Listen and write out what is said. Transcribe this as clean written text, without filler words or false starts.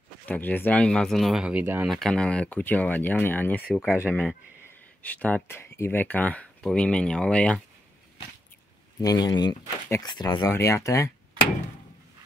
Takže zdravím vás do nového videa na kanále Kutilova dielňa a dnes si ukážeme štart Iveca po výmene oleja. Není ani extra zohriaté.